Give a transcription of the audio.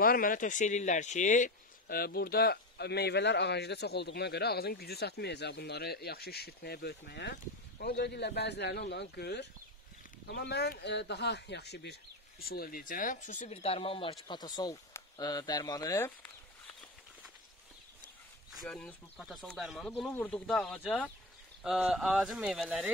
Mənə tövsiyə edirlər ki, burada meyvələr ağacda çox olduğuna görə ağacın gücü çatmayacaq bunları yaxşı şişirtməyə, böyütməyə. Ona görə deyirlər bəzilərini ondan qır. Amma mən daha yaxşı bir üsul eləyəcəm. Xüsusi bir dərman var ki, patasol dərmanı. Gördüyünüz bu patasol dərmanı. Bunu vurduqda ağaca, ağacın meyvələri